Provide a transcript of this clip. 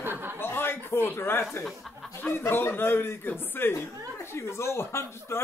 But I caught her at it. She thought nobody could see. She was all hunched